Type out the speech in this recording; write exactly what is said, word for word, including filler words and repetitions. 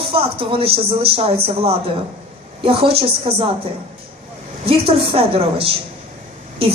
Факту вони ще залишаються владою. Я хочу сказати, Віктор Федорович. І